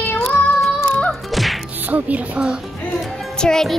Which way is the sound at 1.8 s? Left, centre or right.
Right.